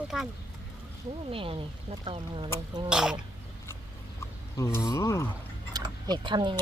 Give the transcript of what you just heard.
กัน โอ้ แม่นี่มาตอมมือเลย ยังไง เห็ดคำให